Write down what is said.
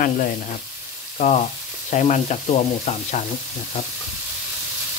มันเลยนะครับ ก็ใช้มันจากตัวหมูสามชั้นนะครับ